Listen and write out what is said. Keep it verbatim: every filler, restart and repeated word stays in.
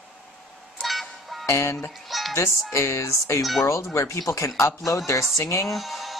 And this is a world where people can upload their singing.